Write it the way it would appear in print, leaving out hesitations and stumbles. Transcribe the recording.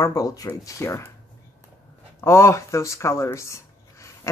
Marbled right here. Oh, those colors.